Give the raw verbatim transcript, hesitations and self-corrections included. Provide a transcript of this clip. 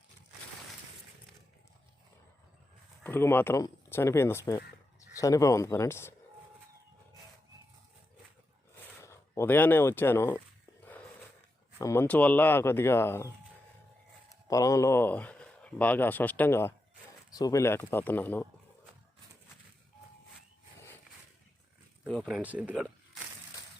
పురుగు మాత్రం చనిపోయింది, చనిపోయింది ఫ్రెండ్స్. ఉదయాన్నే వచ్చాను, ఆ మంచు వల్ల కొద్దిగా పొలంలో బాగా స్పష్టంగా చూపించలేకపోతున్నాను. ఇదిగో ఫ్రెండ్స్, ఇది కూడా.